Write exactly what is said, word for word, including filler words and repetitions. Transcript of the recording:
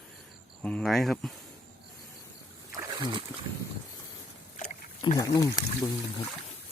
ของไรครับ อยากลงเบิ่งกันครับ